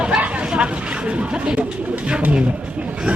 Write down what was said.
ก็มี